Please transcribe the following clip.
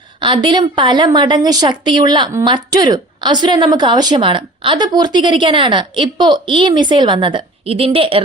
അതിലും പല മടങ്ങ് ശക്തിയുള്ള മറ്റൊരു അസുരൻ നമുക്ക് ആവശ്യമാണ്. അത് പൂർത്തീകരിക്കാനാണ് ഇപ്പോ ഈ മിസൈൽ വന്നത്. ഇതിന്റെ